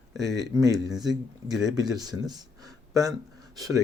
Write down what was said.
Mailinizi girebilirsiniz. Ben sürekli